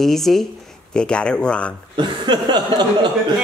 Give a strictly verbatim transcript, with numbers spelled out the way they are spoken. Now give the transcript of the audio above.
Easy, they got it wrong.